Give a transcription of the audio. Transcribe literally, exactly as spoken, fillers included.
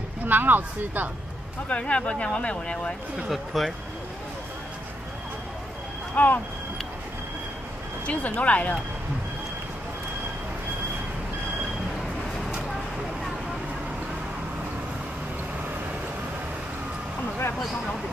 蛮好吃的。我个人现在无听黄美文的话。这个推。哦，精神都来了。嗯。我们过来配葱油饼。